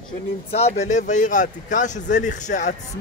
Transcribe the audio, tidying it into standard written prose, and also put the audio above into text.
שנמצא בלב העיר העתיקה, שזה לכשעצמו.